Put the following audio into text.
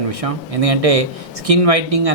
విషయం. ఎందుకంటే skin whitening.